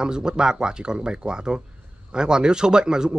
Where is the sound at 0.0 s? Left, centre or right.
Right.